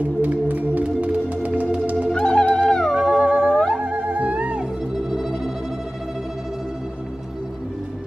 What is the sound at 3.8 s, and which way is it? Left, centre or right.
Music, right.